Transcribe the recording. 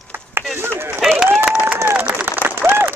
Thank you.